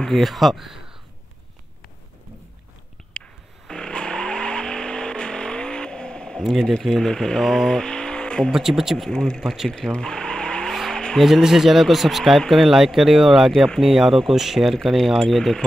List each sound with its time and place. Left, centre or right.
0.0 s speech: centre
3.1 s a sound: left
3.6 s vehicle: centre
6.8 s speech: centre
7.7 s vehicle: left
8.5 s speech: centre
9.1 s speech: centre
9.7 s vehicle: centre
11.2 s speech: centre